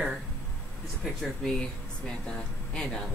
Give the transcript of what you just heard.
Here is a picture of me, Samantha, and Alex.